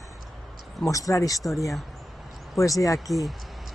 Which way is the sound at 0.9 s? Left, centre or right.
Left.